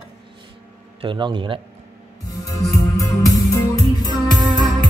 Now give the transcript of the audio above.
Trời nó nghỉ đấy.